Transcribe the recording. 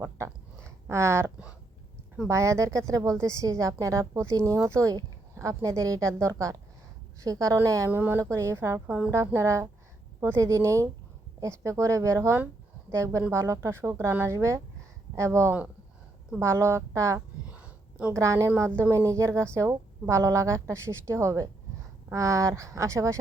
আর ভাইয়াদের ক্ষেত্রে বলতেছি যে আপনারা প্রতিনিয়তই আপনাদের এটার দরকার। সে কারণে আমি মনে করি এই পারফিউমটা আপনারা প্রতিদিনই স্প্রে করে বের হন, দেখবেন ভালো একটা সুঘ্রাণ আসবে এবং ভালো একটা ঘ্রাণের মাধ্যমে নিজের কাছেও ভালো লাগা একটা সৃষ্টি হবে। আর আশেপাশে।